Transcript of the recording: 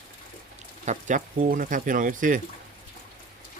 ครับจับคู่นะครับพี่น้อง FC